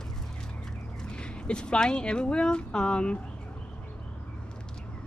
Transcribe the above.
It's flying everywhere.